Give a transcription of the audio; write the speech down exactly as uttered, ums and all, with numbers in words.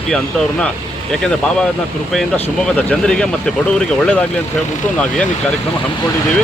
ಅಂಥವ್ರನ್ನ, ಯಾಕೆಂದರೆ ಬಾಬಾನ ಕೃಪೆಯಿಂದ ಶಿವಮೊಗ್ಗದ ಜನರಿಗೆ ಮತ್ತು ಬಡವರಿಗೆ ಒಳ್ಳೇದಾಗಲಿ ಅಂತ ಹೇಳ್ಬಿಟ್ಟು ನಾವು ಏನು ಈ ಕಾರ್ಯಕ್ರಮ ಹಮ್ಮಿಕೊಂಡಿದ್ದೀವಿ.